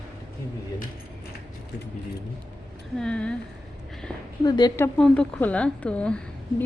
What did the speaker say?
কি বিরিয়ানি? চিকেন বিরিয়ানি। হ্যাঁ, কিন্তু 1:30 পর্যন্ত খোলা তো।